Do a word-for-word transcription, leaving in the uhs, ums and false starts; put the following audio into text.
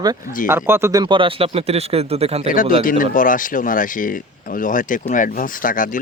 জি। আর কতদিন পরে আসলে আপনি তিরিশ কেজি দুধ এখান থেকে বোঝা দিতে এটা দুই তিন দিন পর আসলে ওনারা এসে হয়তো কোনো অ্যাডভান্স টাকা দিল।